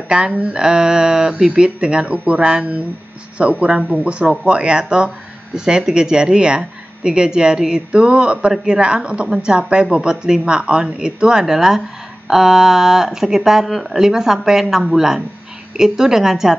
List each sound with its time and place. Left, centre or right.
0.1 s speech: centre